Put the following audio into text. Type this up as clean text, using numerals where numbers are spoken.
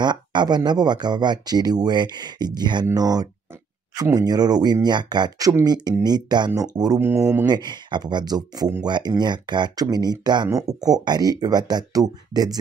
Aba nabo bakaba baciriwe igihano c'umunyororo w'imyaka 15 buri umwe umwe. Abo bazopfungwa imyaka 15 uko ari batatu.